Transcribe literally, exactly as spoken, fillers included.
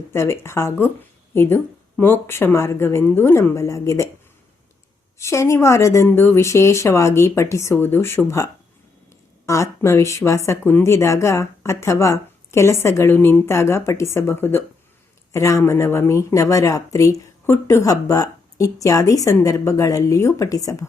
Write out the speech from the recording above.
ಹಾಗೂ ಇದು ಮೋಕ್ಷ ಮಾರ್ಗವೆಂದೂ ನಂಬಲಾಗಿದೆ. ಶನಿವಾರದಂದು ವಿಶೇಷವಾಗಿ ಪಠಿಸುವುದು ಶುಭ. ಆತ್ಮವಿಶ್ವಾಸ ಕುಂದಿದಾಗ ಅಥವಾ ಕೆಲಸಗಳು ನಿಂತಾಗ ಪಠಿಸಬಹುದು. ರಾಮನವಮಿ, ನವರಾತ್ರಿ, ಹುಟ್ಟುಹಬ್ಬ ಇತ್ಯಾದಿ ಸಂದರ್ಭಗಳಲ್ಲಿಯೂ ಪಠಿಸಬಹುದು.